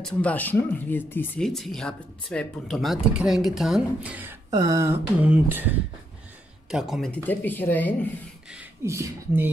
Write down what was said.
Zum Waschen, wie ihr die seht, ich habe zwei Puntomatic reingetan und da kommen die Teppiche rein. Ich nehme